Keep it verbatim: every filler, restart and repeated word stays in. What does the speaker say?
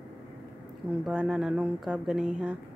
Kung bana nanungkab ganiha.